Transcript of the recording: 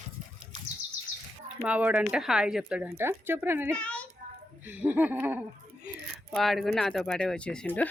మా వాడంటే హాయ్ చెప్తాడంట, చెప్పురానని. వాడు కూడా నాతో పాటే వచ్చేసిండు.